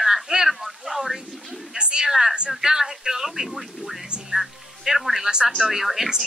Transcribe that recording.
Hermon vuori ja siellä se on tällä hetkellä lumihuippuinen, sillä Hermonilla satoi jo ensi.